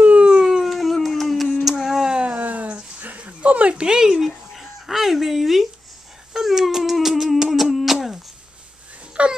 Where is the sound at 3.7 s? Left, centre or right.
Centre.